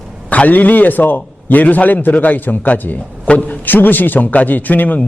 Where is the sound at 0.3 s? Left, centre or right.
Left.